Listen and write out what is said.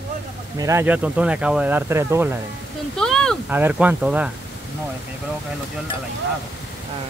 Mira, yo a Tuntún le acabo de dar $3. ¡Tuntún! A ver cuánto da. No, es que yo creo que se lo dio al ahijado. Ah.